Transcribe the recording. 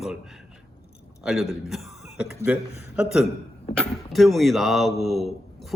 걸 알려드립니다. 근데 하여튼 태웅이 나하고.